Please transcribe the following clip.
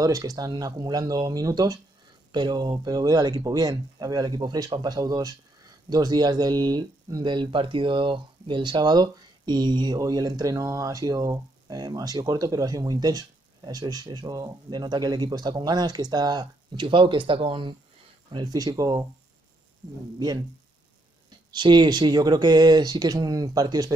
Que están acumulando minutos, pero veo al equipo bien, ya veo al equipo fresco. Han pasado dos días del partido del sábado y hoy el entreno ha sido corto, pero ha sido muy intenso. Eso denota que el equipo está con ganas, que está enchufado, que está con el físico bien. Sí, yo creo que sí que es un partido especial.